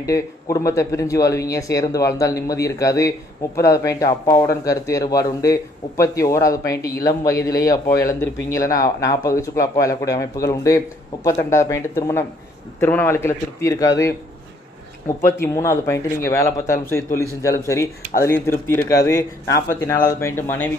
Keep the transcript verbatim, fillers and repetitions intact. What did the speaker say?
குடும்பத்தை பிரிஞ்சு வாழ்வீங்க, சேர்ந்து வாழ்ந்தால் நிம்மதி இருக்காது. முப்பதாவது பாயிண்ட்டு அப்பாவுடன் கருத்து வேறுபாடு உண்டு. முப்பத்தி ஓராவது பாயிண்ட்டு இளம் வயதிலேயே அப்பாவை இழந்திருப்பீங்க, இல்லைன்னா நாற்பது வயசுக்குள்ள அப்பா இழக்கக்கூடிய அமைப்புகள் உண்டு. முப்பத்தி ரெண்டாவது பாயிண்ட்டு திருமணம் திருமண வாழ்க்கையில் திருப்தி இருக்காது. முப்பத்தி மூணாவது பாயிண்ட்டு நீங்கள் வேலை பார்த்தாலும் சரி தொழில் செஞ்சாலும் சரி அதுலேயும் திருப்தி இருக்காது. நாற்பத்தி நாலாவது பாயிண்ட்டு மனைவி.